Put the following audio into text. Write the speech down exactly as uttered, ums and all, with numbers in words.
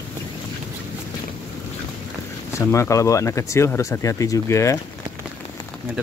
Sama kalau bawa anak kecil harus hati-hati juga. Ini ada.